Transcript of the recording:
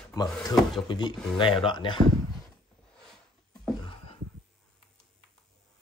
Mở thử cho quý vị cùng nghe đoạn nhé.